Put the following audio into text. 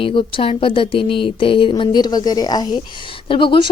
खूप छान पद्धतीने इथे हे मंदिर वगैरे आहे. तर बघू.